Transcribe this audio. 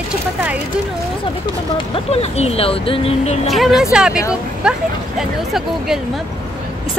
Diretso pa tayo dun, oh. Sabi ko, ba't walang ilaw dun? Yun doon lahat Kaya nga ng sabi ko, ilaw. Bakit ano sa Google Map?